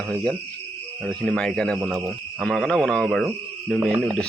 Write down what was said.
হৈ গ'ল। আৰু এইখিনি মাইৰ কাৰণে বনাব, আমাৰ কাৰণে বনাব বাৰু, কিন্তু মেইন উদ্দেশ্য।